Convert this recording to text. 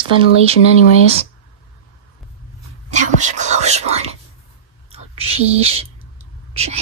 Ventilation anyways. That was a close one. Oh, jeez.